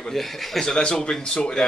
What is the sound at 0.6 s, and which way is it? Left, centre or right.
Speech, centre.